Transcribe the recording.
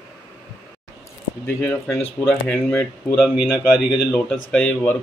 देखिएगा फ्रेंड्स, पूरा हैंडमेड, पूरा मीनाकारी का जो लोटस का ये वर्क।